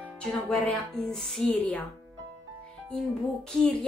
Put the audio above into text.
C'è una guerra in Siria, in Burkina.